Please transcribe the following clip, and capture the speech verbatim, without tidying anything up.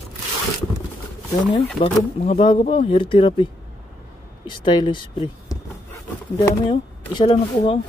Dami oh, bago, mga bago pa oh, hair therapy. Stylish spray. Ang dami oh. Isa lang nakuha oh.